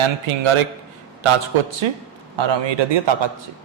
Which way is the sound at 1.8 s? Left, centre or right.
Right.